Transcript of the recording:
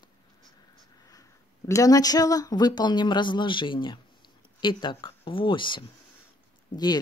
Для начала выполним разложение. Итак, 8 делим.